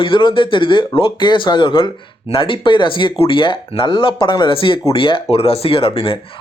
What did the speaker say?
இதுலேருந்தே தெரியுது லோகேஷ் கனகராஜ் அவர்கள் நடிப்பை ரசிக்கக்கூடிய, நல்ல படங்களை ரசிக்கக்கூடிய ஒரு ரசிகர் அப்படின்னு.